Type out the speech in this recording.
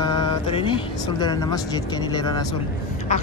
Ito ini, suldanan na masjid, kay nila ira na.